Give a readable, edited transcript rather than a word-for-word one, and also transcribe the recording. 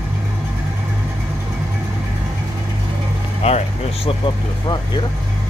All right, I'm going to slip up to the front here.